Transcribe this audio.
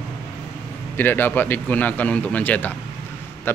Tidak dapat digunakan untuk mencetak.